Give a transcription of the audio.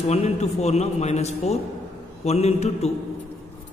1 into 4னா -4, 1 into 2.